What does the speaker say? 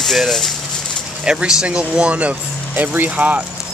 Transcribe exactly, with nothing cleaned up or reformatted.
Bit of every single one of every hot.